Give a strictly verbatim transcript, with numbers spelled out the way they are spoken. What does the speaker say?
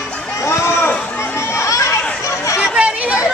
Get ready.